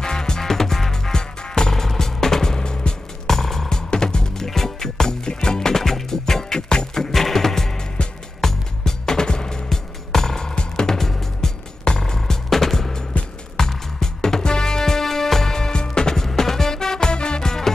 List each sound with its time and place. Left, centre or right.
0.0 s music: centre